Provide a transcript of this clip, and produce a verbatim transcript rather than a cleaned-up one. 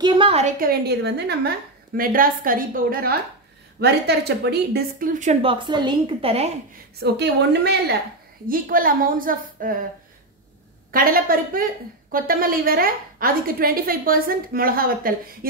முக்கியமாக அரைக்க வேண்டியது வந்து நம்ம மெட்ராஸ் கறி பவுடர் ஆர் வறுத்தரைச்ச பொடி. டிஸ்கிரிப்ஷன் பாக்ஸில் லிங்க் தரேன். ஓகே, ஒன்றுமே இல்லை, equal amounts of கடலைப்பருப்பு, கொத்தமல்லி வேற, அதுக்கு twenty five percent மிளகா வத்தல்.